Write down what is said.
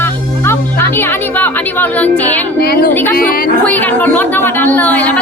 เอาอันนี้เว่าเรื่องจริง แม่ลูก นี่ก็คือคุยกันบนรถนะวันนั้นเลยแล้วก็